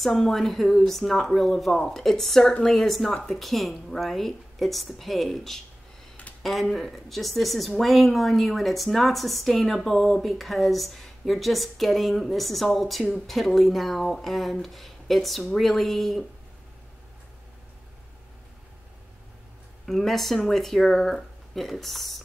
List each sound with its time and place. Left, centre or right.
0.0 s a woman's voice: centre
2.9 s a woman's voice: centre
19.9 s a woman's voice: centre